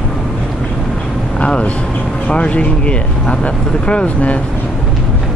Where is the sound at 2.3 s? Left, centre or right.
Left.